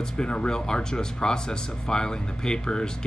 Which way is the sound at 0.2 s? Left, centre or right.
Left.